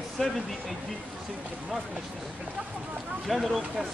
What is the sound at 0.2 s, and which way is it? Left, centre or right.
Speech, centre.